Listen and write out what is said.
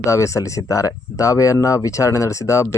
ದಾವೆ ಸಲ್ಲಿಸಿದ್ದಾರೆ. ದಾವೆಯನ್ನ ವಿಚಾರಣೆ ನಡೆಸಿದ.